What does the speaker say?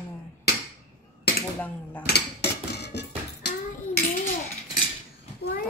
Bulanglang. Ah, init. Why?